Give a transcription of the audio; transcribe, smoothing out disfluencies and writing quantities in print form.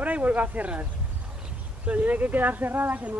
Abra y vuelva a cerrar. Pero tiene que quedar cerrada, que no.